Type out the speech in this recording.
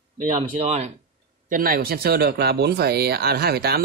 Bây giờ mình sẽ đo này. Chân này của sensor được là 2,8.